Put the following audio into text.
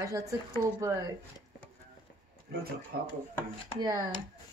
That's a cool book. That's a pop-up thing. Yeah.